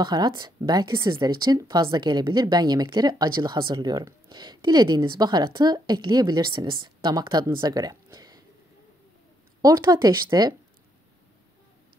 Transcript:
Baharat belki sizler için fazla gelebilir. Ben yemekleri acılı hazırlıyorum. Dilediğiniz baharatı ekleyebilirsiniz damak tadınıza göre. Orta ateşte.